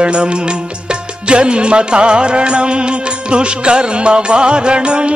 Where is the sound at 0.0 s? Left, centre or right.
Right.